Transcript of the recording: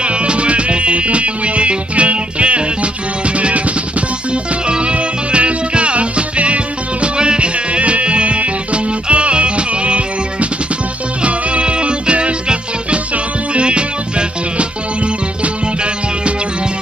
A way we can get through this. Oh, there's got to be a way. Oh, there's got to be something better, better through.